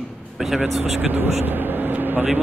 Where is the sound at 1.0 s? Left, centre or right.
Right.